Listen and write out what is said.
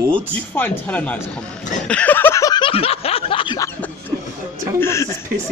You find Tellarknights complicated. Tellarknights is piss.